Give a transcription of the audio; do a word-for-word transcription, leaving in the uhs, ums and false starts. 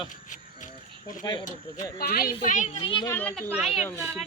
போட்டு பாய் போட்டு விட்டுறது. பாய் பாய்ங்கிறீங்க, நல்லா அந்த பாய் எடுத்து.